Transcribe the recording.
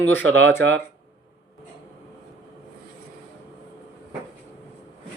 সদাচার।